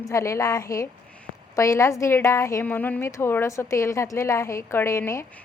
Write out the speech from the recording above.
झालेला आहे. पहिलाच धिरडा आहे म्हणून मी थोडंसं तेल घातलेलं आहे कडेने.